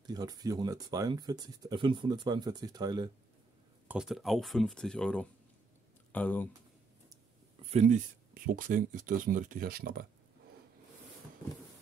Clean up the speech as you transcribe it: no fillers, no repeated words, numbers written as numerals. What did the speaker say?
Die hat 542 Teile, kostet auch 50 Euro. Also finde ich, so gesehen ist das ein richtiger Schnapper.